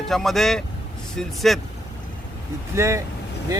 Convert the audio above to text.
त्याच्यामध्ये सिलसेत इथले हे.